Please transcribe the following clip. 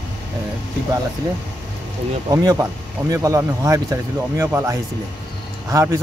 কি পাল আছিলে, অমিয় পালৰ আমি সহায় বিচাৰিছিলোঁ। অমিয় পাল আহিছিলে। অহাৰ পিছত।